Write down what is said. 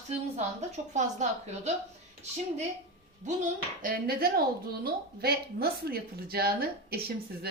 Açtığımız anda çok fazla akıyordu. Şimdi bunun neden olduğunu ve nasıl yapılacağını eşim size.